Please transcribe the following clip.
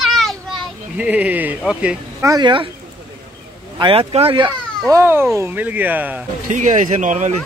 ये ओके। कहाँ गया आयात, कहाँ गया? ओ मिल गया। ठीक है, ऐसे नॉर्मली।